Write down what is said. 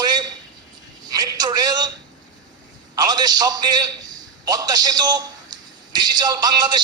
Metro rail, আমাদের স্বপ্নের পদ্মা সেতু, ডিজিটাল বাংলাদেশ।